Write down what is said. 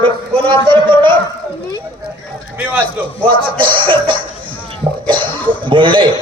कोण वाचतं रे कोरडं? मी वाचतो. वाच. बोर्डे.